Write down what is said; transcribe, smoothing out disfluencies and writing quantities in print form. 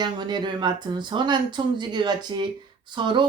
은혜를 맡은 선한 청지기 같이 서로.